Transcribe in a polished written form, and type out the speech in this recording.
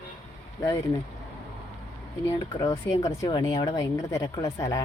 ഇതാ വരുന്നത്. ഇനി അങ്ങോട്ട് ക്രോസ് ചെയ്യാൻ കുറച്ച് പണി. അവിടെ ഭയങ്കര തിരക്കുള്ള സ്ഥലമാണ്.